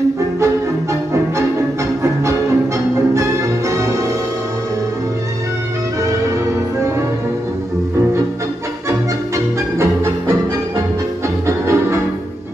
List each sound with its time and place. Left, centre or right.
9.8 s music: right
11.4 s music: right